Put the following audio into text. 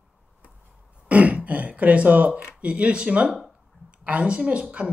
그래서 이 일심은 안심에 속한다.